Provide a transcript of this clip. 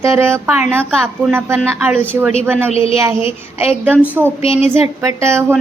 तर पानं कापून आपण आळूची वडी बनवलेली आहे. एकदम सोपी आणि झटपट.